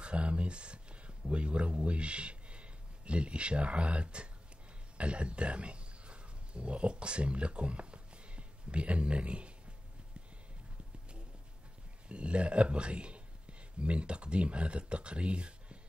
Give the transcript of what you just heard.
الخامس ويروج للإشاعات الهدامة. وأقسم لكم بأنني لا أبغي من تقديم هذا التقرير.